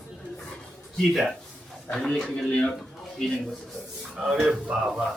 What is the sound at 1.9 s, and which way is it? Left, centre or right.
Speech, centre.